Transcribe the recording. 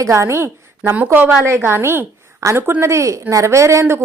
గాని నమ్ముకోవాలే గాని అనుకున్నది నెరవేరేందుకు.